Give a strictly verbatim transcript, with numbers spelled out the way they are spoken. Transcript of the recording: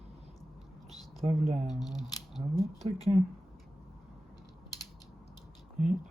Вставляємо гвинтики і.